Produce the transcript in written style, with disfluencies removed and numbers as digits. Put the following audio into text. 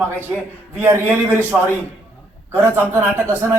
मागायची आहे. We are really very sorry. खरंच आमचं नाटक असं नाही.